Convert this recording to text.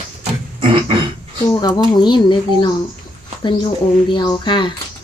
ปู่กับว่าหูยินเด้อพี่น้อง เพิ่นอยู่องค์เดียวค่ะ